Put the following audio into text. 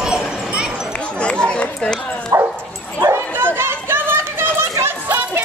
Good, good, good. Go, guys, go, Walker, go, Walker.